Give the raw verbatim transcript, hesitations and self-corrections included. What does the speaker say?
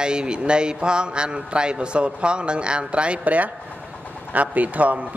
វិន័យផង អានត្រៃប្រសូតផង និងអានត្រៃព្រះអភិធម្ម។